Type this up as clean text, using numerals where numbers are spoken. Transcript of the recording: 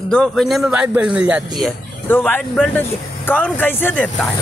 2 महीने में white belt मिल जाती है। तो वाइट बेल्ट कौन कैसे देता है?